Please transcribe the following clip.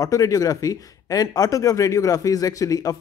Autoradiography, and autoradiography is actually a